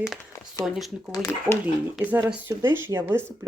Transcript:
Соняшникової олії. І зараз сюди ж я висиплю.